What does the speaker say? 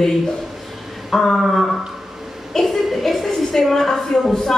Hito. Este sistema ha sido abusado.